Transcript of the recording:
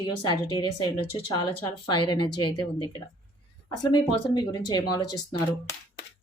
Sagittarius అయి ఉండొచ్చు. చాలా చాలా ఫైర్ ఎనర్జీ అయితే ఉంది ఇక్కడ. అసలు మీ పర్సన్ మీ గురించి ఏం ఆలోచిస్తున్నారు?